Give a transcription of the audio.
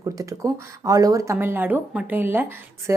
கொடுத்துட்ருக்கோம். All over Tamil Nadu மட்டும் இல்லை.